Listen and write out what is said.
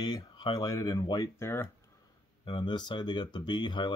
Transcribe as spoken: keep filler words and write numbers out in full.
A highlighted in white there, and on this side they got the B highlighted.